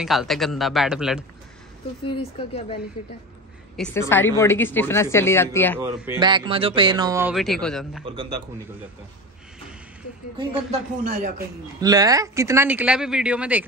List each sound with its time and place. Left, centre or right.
0.0 s speech: centre
2.0 s speech: centre
5.8 s speech: centre
10.3 s speech: centre
11.8 s speech: centre